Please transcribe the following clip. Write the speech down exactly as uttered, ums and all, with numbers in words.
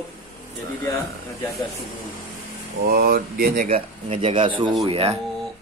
Jadi dia ngejaga suhu. Oh, dia ngejaga ngejaga suhu ya.